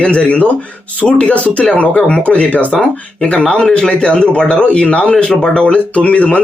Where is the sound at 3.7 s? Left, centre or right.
Centre.